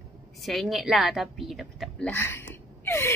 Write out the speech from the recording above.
Saya ingat lah, tapi tak apalah.